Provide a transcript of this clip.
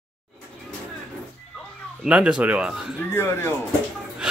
なんでそれは？授業料。